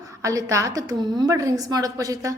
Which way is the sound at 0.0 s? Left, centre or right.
Centre.